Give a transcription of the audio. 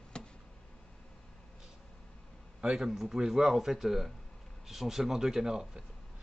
Ah oui, comme vous pouvez le voir, en fait, ce sont seulement deux caméras en fait.